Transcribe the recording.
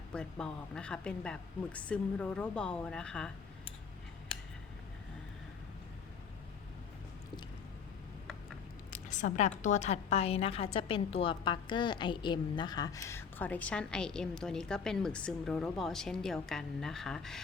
เปิดบอกนะคะ เป็นแบบหมึกซึม rollerball นะคะ สำหรับตัวถัดไปนะคะจะเป็นตัว Parker IM นะคะ Collection IM ตัวนี้ก็เป็นหมึกซึม rollerball เช่นเดียวกันนะคะ